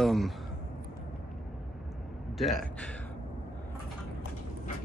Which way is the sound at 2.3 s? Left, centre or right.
Centre.